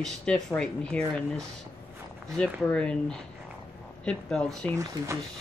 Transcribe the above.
Stiff right in here, and this zipper and hip belt seems to just